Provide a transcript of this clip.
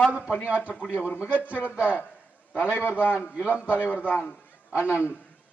பணியாற்றக்கூடிய ஒரு மிகச்சிறந்த தலைவர் தான், இளம் தலைவர் தான் அண்ணன்.